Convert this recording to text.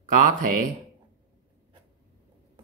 Có thể.